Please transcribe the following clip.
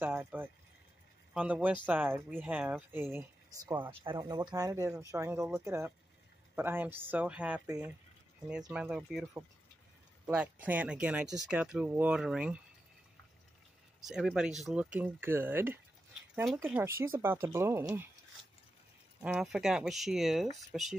Side, but on the west side we have a squash. I don't know what kind it is. I'm sure I can go look it up. But I am so happy. And here's my little beautiful black plant. Again, I just got through watering. So everybody's looking good. Now look at her. She's about to bloom. I forgot what she is, but she's